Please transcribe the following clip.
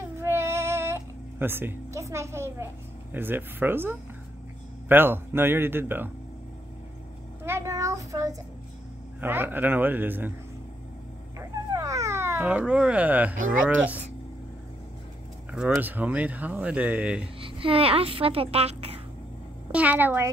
Favorite. Let's see. Guess my favorite. Is it Frozen? Belle. No, you already did Belle. No, they're all Frozen. Oh, I don't know what it is then. Aurora. Aurora. I like it. Aurora's homemade holiday. Alright, I'll flip it back. How to work.